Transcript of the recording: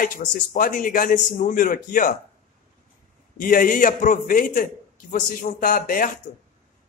Vocês podem ligar nesse número aqui, ó. E aí aproveita que vocês vão estar abertos.